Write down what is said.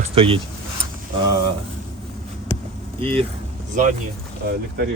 Стоїть. І задні ліхтарі.